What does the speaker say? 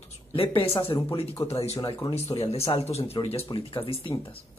Le pesa ser un político tradicional con un historial de saltos entre orillas políticas distintas.